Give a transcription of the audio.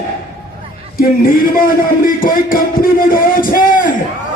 કે નિરમા નામની કોઈ કંપનીનો ડોળો છે?